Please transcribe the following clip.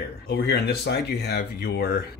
Over here on this side, you have your